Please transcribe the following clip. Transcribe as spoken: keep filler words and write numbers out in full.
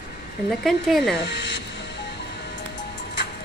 in the container.